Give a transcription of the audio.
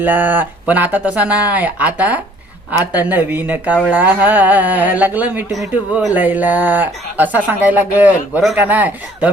पण आता तसा नाही. आता आता नवीन कावळा हा लागला मिठू मिठू बोलायला, असा सांगायला लागल, बरोबर का नाही? तर.